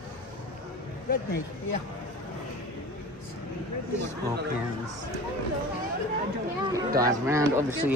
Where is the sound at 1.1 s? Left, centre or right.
Left.